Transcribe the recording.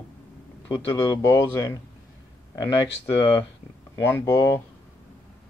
Put the little balls in, and next one ball.